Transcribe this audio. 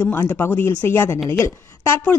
அந்த பகுதியில் செய்யாத நிலையில் தற்பொழுது.